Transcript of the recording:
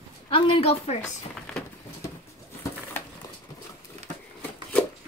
I'm gonna go first.